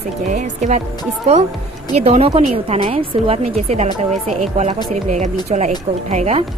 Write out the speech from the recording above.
से किया है। उसके बाद इसको ये दोनों को नहीं उठाना है, शुरुआत में जैसे डाला था वैसे एक वाला को सिर्फ लेगा, बीच वाला एक को उठाएगा।